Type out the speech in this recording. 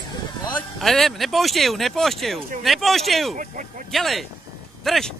A jdem, nepouštěj ju, nepouštěj ju, nepouštěj ju. Dělej, drž.